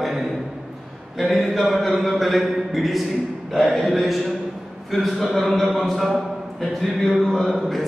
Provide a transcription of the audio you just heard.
Aniline. Aniline का मैं करूंगा पहले बीडीसी डायएजोटाइजेशन, फिर उसका करूंगा कौन सा H3PO2 वाला, तो।